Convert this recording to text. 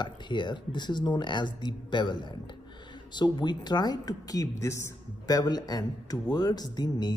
Here, this is known as the bevel end. So we try to keep this bevel end towards the